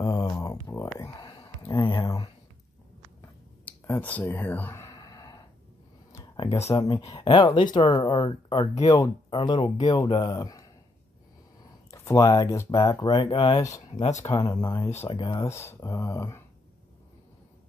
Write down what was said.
Oh boy. Anyhow, let's see here. I guess that means, well, at least our guild, our little guild flag is back, right, guys? That's kind of nice, I guess.